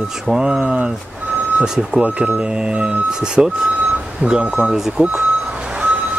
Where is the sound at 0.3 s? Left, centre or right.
Centre.